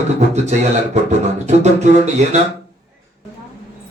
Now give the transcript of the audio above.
గుర్తు చేయాలనుకుంటున్నాను. చూద్దాం, చూడండి. ఏనా?